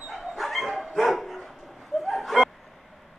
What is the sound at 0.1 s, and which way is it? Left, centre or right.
Dog, centre.